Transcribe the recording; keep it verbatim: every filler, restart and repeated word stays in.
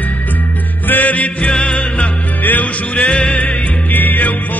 Veridiana, eu jurei que eu